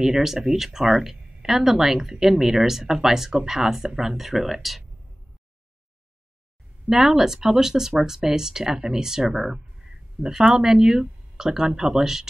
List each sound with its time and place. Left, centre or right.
0.0 s speech: centre
6.9 s speech: centre